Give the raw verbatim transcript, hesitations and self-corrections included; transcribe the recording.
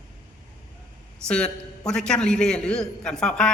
Surge Protection Relay หรือกันฟ้าผ่า